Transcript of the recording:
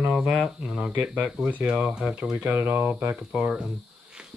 And all that, and I'll get back with y'all after we got it all back apart and